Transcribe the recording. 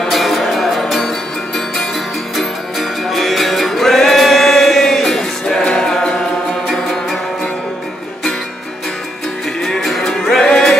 It rains down. It rains.